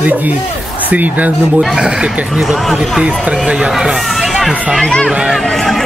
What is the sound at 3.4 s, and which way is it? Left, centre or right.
Speech, right.